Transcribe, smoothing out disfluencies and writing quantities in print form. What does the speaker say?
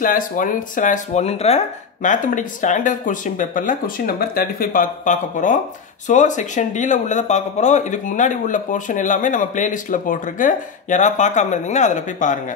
/1/1ன்ற mathematics standard question பேப்பரில் question number 35 பார்க்க போகிறோம். ஸோ செக்ஷன் டியில் உள்ளதை பார்க்க போகிறோம். இதுக்கு முன்னாடி உள்ள போர்ஷன் எல்லாமே நம்ம பிளேலிஸ்ட்டில் போட்டிருக்கு. யாராவது பார்க்காம இருந்தீங்கன்னா அதில் போய் பாருங்கள்.